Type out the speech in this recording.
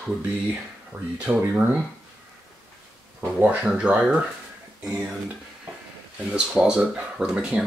Would be our utility room, our washer and dryer, and in this closet are the